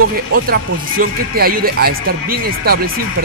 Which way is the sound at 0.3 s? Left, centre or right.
Right.